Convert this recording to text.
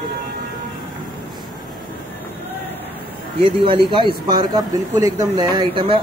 ये दिवाली का इस बार का बिल्कुल एकदम नया आइटम है।